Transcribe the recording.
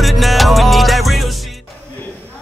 Now we need that real shit.